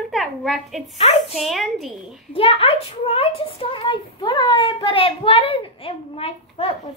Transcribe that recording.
That wrecked. It's sandy. Yeah, I tried to stomp my foot on it, but it wasn't. My foot was.